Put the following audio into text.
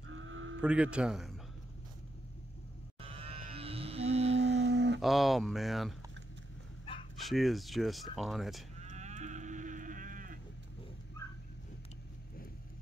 Pretty good time. Oh man, she is just on it.